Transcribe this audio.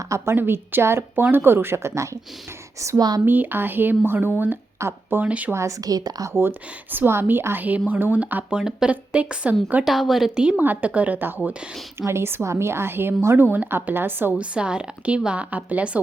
आपण विचार पण करू शकत नाही. स्वामी आहे म्हणून आपण श्वास घेत आहोत, स्वामी आहे म्हणून आपण प्रत्येक संकटावरती मात करत आहोत आणि स्वामी आहे म्हणून आपला संसार किंवा आपल्या.